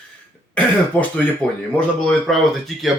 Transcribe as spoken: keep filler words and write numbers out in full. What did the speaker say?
Поштою Японії. Можна було відправити тільки.